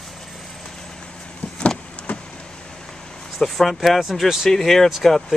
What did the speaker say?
It's the front passenger seat here. It's got